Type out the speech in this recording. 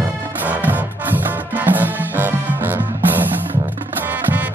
(no speech)